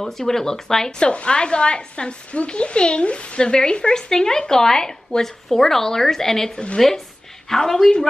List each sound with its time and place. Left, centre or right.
0.0 s speech: centre
1.0 s a woman's voice: left